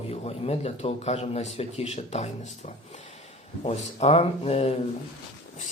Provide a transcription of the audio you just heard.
Його. І ми для того кажемо найсвятіше таїнство. Ось, а